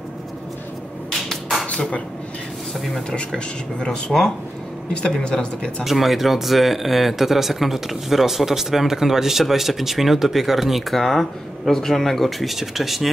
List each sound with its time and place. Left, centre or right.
1.3 s a sound: centre
1.7 s speech: left
3.8 s speech: centre
5.9 s speech: centre